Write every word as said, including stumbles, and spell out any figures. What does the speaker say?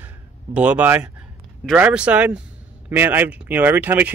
Blow by. Driver's side, man, I you know, every time I